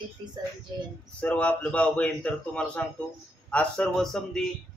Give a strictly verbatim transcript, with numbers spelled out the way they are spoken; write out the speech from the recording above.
तेहतीसावी जयंती. सर्व आपले भाऊ बहीण, तर तुम्हाला सांगतो, आज सर्व समधी.